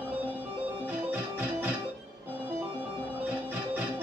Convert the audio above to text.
(no speech)